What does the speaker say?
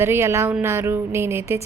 ఎలా ఉన్నారు? నేనైతే.